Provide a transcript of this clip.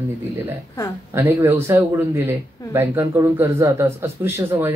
दिलेला आहे. अनेक व्यवसाय उघडून दिले, बँकांकडून कर्ज. आता अस्पृश्य समाज.